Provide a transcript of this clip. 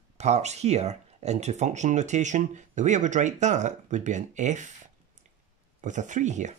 parts here into function notation, the way I would write that would be an f with a 3 here.